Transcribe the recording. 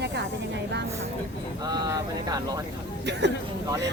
รยากาศเป็นยังไงบ้างคะ บรรยากาศร้อนครับ ร้อนเลย